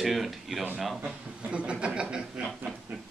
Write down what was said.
Tuned. You don't know.